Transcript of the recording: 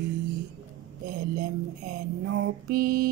L M N O P.